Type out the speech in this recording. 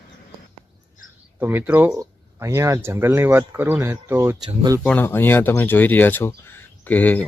તો મિત્રો, અહીંયા જંગલની વાત કરું ને તો જંગલ પણ અહીંયા તમે જોઈ રહ્યા છો કે.